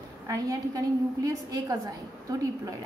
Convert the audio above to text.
आणि या ठिकाणी न्यूक्लियस एकच आहे, तो डिप्लॉइड.